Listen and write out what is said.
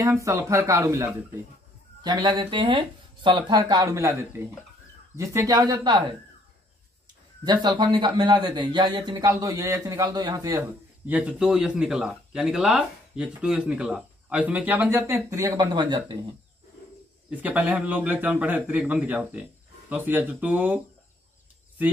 हम सल्फर का अणु मिला देते हैं। क्या मिला देते हैं? सल्फर का अणु मिला देते हैं, जिससे क्या हो जाता है, जब सल्फर मिला देते हैं, या एच निकाल दो, ये एच निकाल दो, यहां से H2S निकला। क्या निकला? H2S निकला। और इसमें क्या बन जाते हैं? त्रियक बंध बन जाते हैं। इसके पहले हम लोग लेक्चर में पढ़े त्रियक बंध क्या होते हैं। तो CH2 C।